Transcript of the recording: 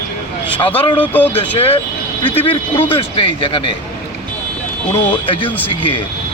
সাধারণত দেশে, পৃথিবীর কোনো দেশ নেই যেখানে কোনো এজেন্সি গিয়ে।